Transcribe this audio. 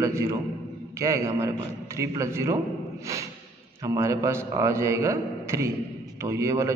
+ 0 क्या आएगा हमारे पास, 3 + 0 हमारे पास आ जाएगा 3। तो ये वाला।